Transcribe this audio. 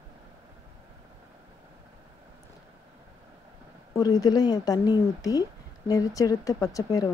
ஒரு இதில் தண்ணி ஊற்றி நெரிச்செடுத்த பச்சை பயிரை.